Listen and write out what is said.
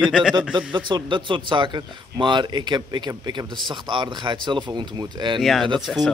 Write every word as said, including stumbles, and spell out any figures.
Dat, dat, dat, dat, soort, dat soort zaken. Maar ik heb, ik heb, ik heb de zachtaardigheid zelf ontmoet. En dat Ja, dat is echt voelt.